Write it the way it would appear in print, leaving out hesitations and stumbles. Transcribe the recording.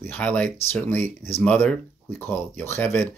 We highlight certainly his mother, we call Yocheved.